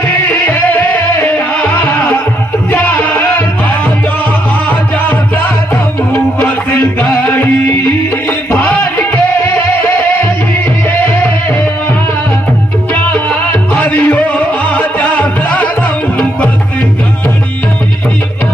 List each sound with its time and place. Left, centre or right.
0.5 s music: left
2.7 s a sound: left
3.1 s music: left
6.7 s music: left
8.5 s music: left
13.5 s music: left